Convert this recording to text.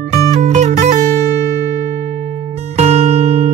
(no speech)